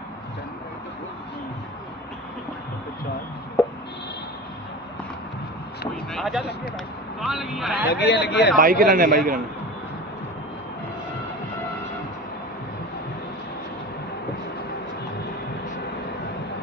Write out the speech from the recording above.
लगी है, लगी है। बाइक रन है, बाइक रन।